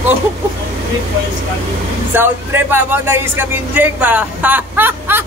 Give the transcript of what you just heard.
Sound trip habang nag-scavenging ba?